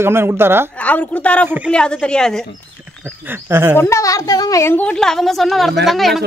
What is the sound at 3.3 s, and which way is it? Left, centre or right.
Speech, right.